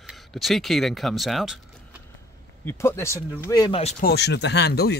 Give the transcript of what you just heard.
The T-key then comes out. You put this in the rearmost portion of the handle. You